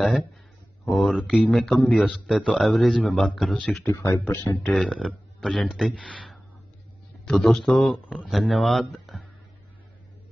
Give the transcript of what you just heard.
है और कई में कम भी हो सकता है, तो एवरेज में बात कर रहा हूँ 65% प्रेजेंट थे। तो दोस्तों धन्यवाद।